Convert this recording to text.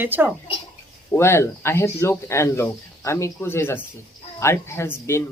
পেয়েছো? Well, I have looked and looked. আমি খুঁজে যাচ্ছি। Arif has been.